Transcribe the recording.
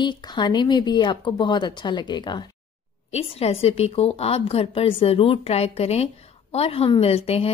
खाने में भी ये आपको बहुत अच्छा लगेगा। इस रेसिपी को आप घर पर ज़रूर ट्राई करें और हम मिलते हैं।